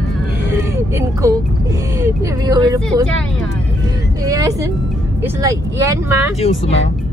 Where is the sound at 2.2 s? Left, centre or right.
Centre.